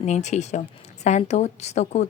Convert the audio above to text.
နင်းချီရှုံ။ ဇန်သိုး စုခု